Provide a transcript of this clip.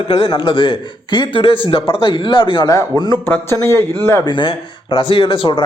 இருக்கிறதே நல்லது. கீர்த்தி சுரேஷ் இந்த படத்தை இல்லை அப்படின்னால ஒன்றும் பிரச்சனையே இல்லை அப்படின்னு ரசிகர்களே சொல்கிறாங்க.